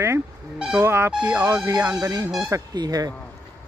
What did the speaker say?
तो आपकी और भी आमदनी हो सकती है।